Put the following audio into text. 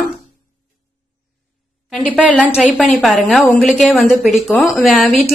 கண்டிப்பா எல்லாம் ட்ரை பண்ணி பாருங்க, உங்களுக்கே வந்து பிடிக்கும். வீட்டில்.